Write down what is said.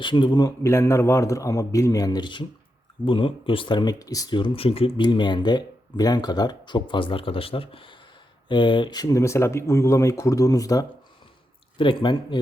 Şimdi bunu bilenler vardır ama bilmeyenler için bunu göstermek istiyorum. Çünkü bilmeyen de bilen kadar çok fazla arkadaşlar. Şimdi mesela bir uygulamayı kurduğunuzda direktmen